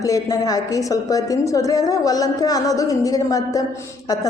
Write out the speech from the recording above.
ಪ್ಲೇಟ್ನಾಗ ಹಾಕಿ ಸ್ವಲ್ಪ ತಿನ್ಸೋದ್ರಿ. ಅಂದ್ರೆ ಒಲ್ಲಂತ ಅನ್ನೋದು ಹಿಂದಿಗಡೆ ಮತ್ತು.